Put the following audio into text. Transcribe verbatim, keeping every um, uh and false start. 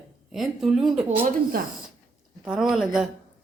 ஏன் துளியுண்டு? போதுங்கக்கா. பரவாயில்ல, இதா.